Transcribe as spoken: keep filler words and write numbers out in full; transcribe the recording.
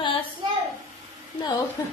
No. No.